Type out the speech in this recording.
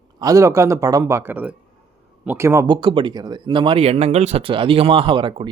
அதில் உட்காந்து படம் பார்க்குறது, முக்கியமாக புக்கு படிக்கிறது, இந்த மாதிரி எண்ணங்கள் சற்று அதிகமாக வரக்கூடிய.